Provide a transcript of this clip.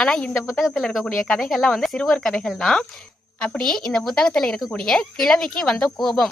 ஆனா இந்த புத்தகத்துல இருக்கக்கூடிய கதைகள்லாம் வந்து சிறுவர் கதைகள் தான். அப்படி இந்த புத்தகத்துல இருக்கக்கூடிய கிழவிக்கு வந்த கோபம்.